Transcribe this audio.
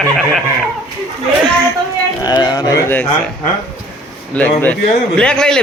Black છે. હા. Black, black, black લઈ લે.